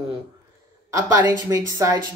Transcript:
aparentemente site.